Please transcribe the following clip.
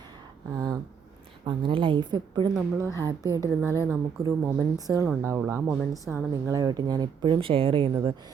അപ്പം അങ്ങനെ ലൈഫ് എപ്പോഴും നമ്മൾ ഹാപ്പി ആയിട്ടിരുന്നാലേ നമുക്കൊരു മൊമെൻറ്റ്സുകളുണ്ടാവുള്ളൂ. ആ മൊമെൻറ്റ്സാണ് നിങ്ങളുമായിട്ട് ഞാൻ എപ്പോഴും ഷെയർ ചെയ്യുന്നത്.